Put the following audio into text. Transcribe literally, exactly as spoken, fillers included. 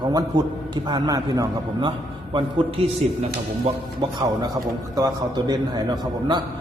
ของวันพุธที่ผ่านมาพี่น้องครับผมเนาะวันพุธที่ สิบ นะครับผมบอกบอกเขานะครับผมแต่ว่าเขาตัวเด่นให้เนาะครับผมเนาะ